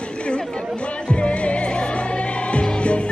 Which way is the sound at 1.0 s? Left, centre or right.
Left.